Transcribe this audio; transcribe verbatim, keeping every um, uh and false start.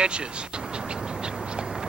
Inches.